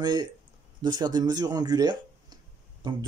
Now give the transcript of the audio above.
De faire des mesures angulaires, donc.